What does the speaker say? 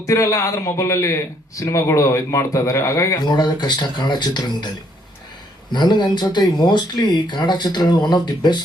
ಗೊತ್ತಿರಲ್ಲ, ಆದ್ರೆ ಮೊಬೈಲಲ್ಲಿ ಸಿನಿಮಾಗಳು ಇದು ಮಾಡ್ತಾ ಇದ್ದಾರೆ. ಹಾಗಾಗಿ ನೋಡೋದು ಕಷ್ಟ ಕನ್ನಡ ಚಿತ್ರರಂಗದಲ್ಲಿ. ನನಗನ್ಸುತ್ತೆ, ಮೋಸ್ಟ್ಲಿ ಕನ್ನಡ ಚಿತ್ರರಂಗದಲ್ಲಿ one of the best.